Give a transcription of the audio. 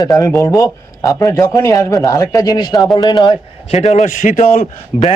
এটা আমি বলবো, আপনারা যখনই আসবেন, আরেকটা জিনিস না বললেই নয়, সেটা হলো শীতল।